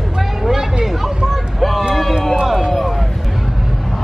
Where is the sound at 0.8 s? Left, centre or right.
Centre.